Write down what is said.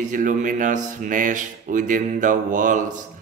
Luminous nest within the walls.